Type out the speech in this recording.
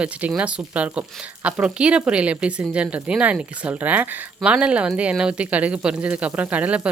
வச்சிட்டிங்கன்னா சூப்பராக இருக்கும். அப்புறம் கீரை பொரியல் எப்படி செஞ்சேன்றதையும் நான் இன்றைக்கி சொல்கிறேன். வாணலில் வந்து எண்ணெய் ஊற்றி கடுகு பொரிஞ்சதுக்கப்புறம் கடலை.